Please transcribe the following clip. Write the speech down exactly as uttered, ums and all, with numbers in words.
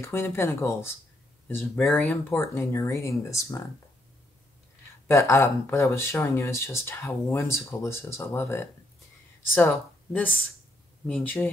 Queen of Pentacles is very important in your reading this month. But um, what I was showing you is just how whimsical this is. I love it. So this means you